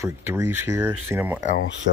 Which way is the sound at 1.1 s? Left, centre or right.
Centre.